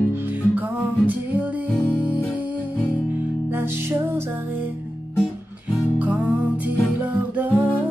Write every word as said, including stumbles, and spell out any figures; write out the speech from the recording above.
Quand il dit, la chose arrive. Quand il ordonne.